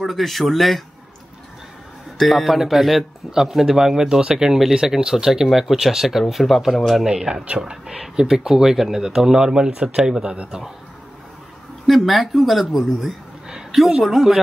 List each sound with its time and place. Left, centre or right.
0.0 s speech: centre
2.1 s a man's voice: centre; by 10.6 s right
11.8 s speech: centre
13.5 s a sound: centre
13.7 s speech: centre